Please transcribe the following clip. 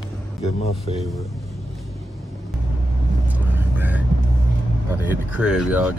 Get my favorite. All right, back. About to hit the crib, y'all.